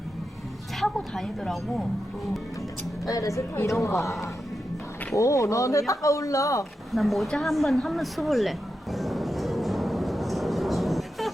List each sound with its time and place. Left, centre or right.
0.9 s speech: centre
3.1 s speech: left
5.1 s speech: left
6.9 s a sound: centre